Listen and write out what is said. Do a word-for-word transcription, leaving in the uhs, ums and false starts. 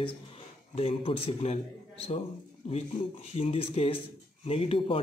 The input signal. So we, in this case negative point.